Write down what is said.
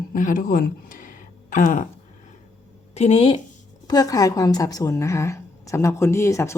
นะคะทุกคน ทีนี้เพื่อคลายความสับสนนะคะสำหรับคนที่สับสน